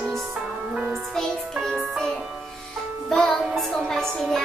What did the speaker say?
Só nos fez crescer. Vamos compartilhar.